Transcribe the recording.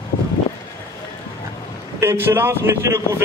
Excellence, Monsieur le Gouverneur.